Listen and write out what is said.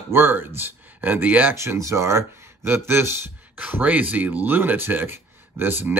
Words. And the actions are that this crazy lunatic, this